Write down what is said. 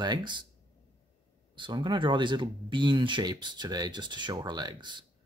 Legs. So I'm going to draw these little bean shapes today just to show her legs.